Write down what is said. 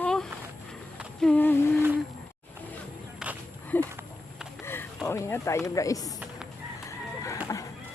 Ayan. Uwi na tayo, guys.